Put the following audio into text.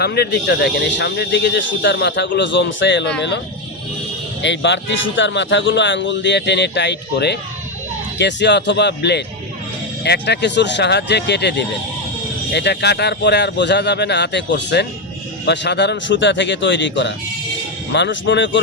সামনের দিকটা দেখেন, এই সামনের দিকে যে সুতার মাথাগুলো জমছে এলোমেলো, এই বাড়তি সুতার মাথাগুলো আঙ্গুল দিয়ে টেনে টাইট করে কেসি অথবা ব্লেড একটা কিছুর সাহায্যে কেটে দিবেন। এটা কাটার পরে আর বোঝা যাবে না হাতে করছেন বা সাধারণ সুতা থেকে তৈরি করা। মানুষ মনে করবে।